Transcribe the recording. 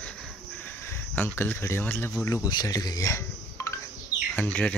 Uncle खड़े हैं, मतलब वो लोग उस साइड गए हैं। 100।